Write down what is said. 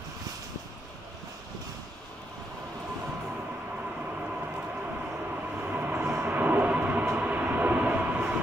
(no speech)